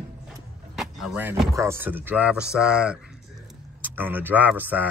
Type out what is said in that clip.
I ran it across to the driver's side. On the driver's side,